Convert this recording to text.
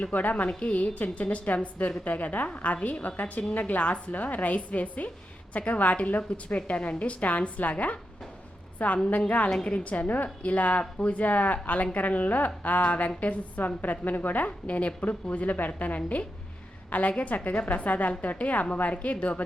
కూడా మనకి చిన్న చిన్న స్టెమ్స్ దొరుకుతాయి కదా, అవి ఒక చిన్న గ్లాస్లో రైస్ వేసి చక్కగా వాటిల్లో కుచ్చిపెట్టానండి స్టాండ్స్ లాగా. సో అందంగా అలంకరించాను. ఇలా పూజ అలంకరణలో ఆ వెంకటేశ్వర స్వామి ప్రతిమను కూడా నేను ఎప్పుడు పూజలో పెడతానండి. అలాగే చక్కగా ప్రసాదాలతోటి అమ్మవారికి ధూప.